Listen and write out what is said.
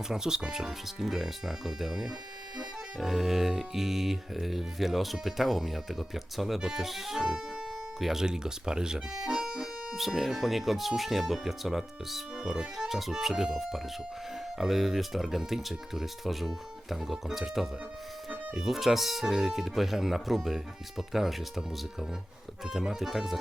Francuską przede wszystkim, grając na akordeonie. I wiele osób pytało mnie o tego Piazzolę, bo też kojarzyli go z Paryżem. W sumie poniekąd słusznie, bo Piazzolla sporo czasu przebywał w Paryżu, ale jest to Argentyńczyk, który stworzył tango koncertowe. I wówczas, kiedy pojechałem na próby i spotkałem się z tą muzyką, te tematy tak